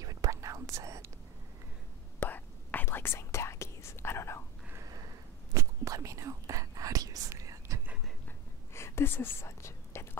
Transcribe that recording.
You would pronounce it, but I like saying Takis. I don't know. Let me know. How do you say it? This is such an